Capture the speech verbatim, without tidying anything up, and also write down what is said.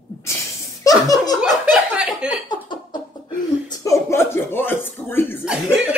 What? Talk about your heart squeezing.